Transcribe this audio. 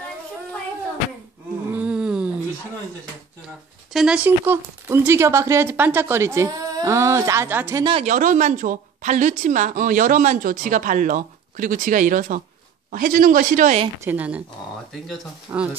스파이더맨. 이거 신어 이제 제나. 제나 신고 움직여봐. 그래야지 반짝거리지. 제나 열어만 줘. 발 넣지 마. 열어만 줘. 지가 발 넣어. 그리고 지가 일어서. 해주는 거 싫어해, 제나는. 땡겨서.